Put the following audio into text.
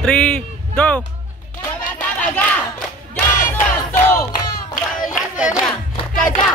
3, go!